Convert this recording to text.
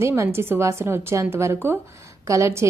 మంచి సువాసన వచ్చేంత వరకు కలర్.